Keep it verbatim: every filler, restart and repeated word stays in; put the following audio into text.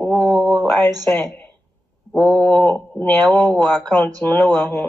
Wo ayɛ sɛ wo nea ɛwɔ wɔ account mu no wahu.